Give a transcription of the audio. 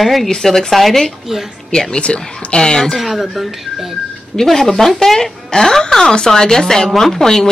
You still excited? Yeah. Yeah, me too. And I'm about to have a bunk bed. You're going to have a bunk bed? Oh, so I guess at one point